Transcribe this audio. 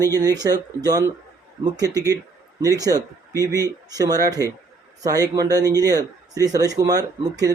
वाणिज्य निरीक्षक जॉन, मुख्य तिकीट निरीक्षक PB Marathe, सहाय्यक मंडळ इंजिनियर श्री सरोजकुमार, मुख्य.